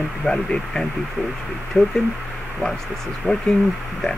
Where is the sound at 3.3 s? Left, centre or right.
Left.